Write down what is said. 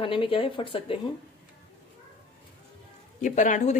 खाने में क्या है, फट सकते हैं। ये पराठों को।